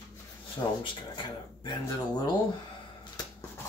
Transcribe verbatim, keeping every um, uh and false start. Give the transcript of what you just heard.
So I'm just gonna kind of bend it a little.